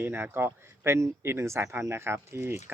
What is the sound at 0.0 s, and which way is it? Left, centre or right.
Speech, right.